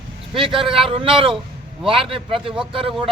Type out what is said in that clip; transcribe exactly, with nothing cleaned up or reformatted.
Speaker గారు ఉన్నారు. వారిని ప్రతి ఒక్కరు కూడా.